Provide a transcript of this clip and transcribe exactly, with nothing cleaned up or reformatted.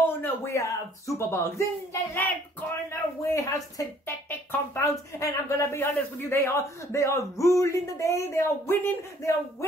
Corner we have superbugs. In the left corner we have synthetic compounds, and I'm gonna be honest with you, they are they are ruling the day. They are winning. They are winning.